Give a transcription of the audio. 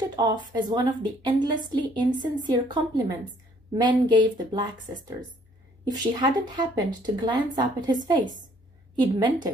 It off as one of the endlessly insincere compliments men gave the Black sisters, if she hadn't happened to glance up at his face. He'd meant it.